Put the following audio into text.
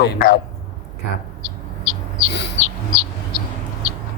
ครับ ครับ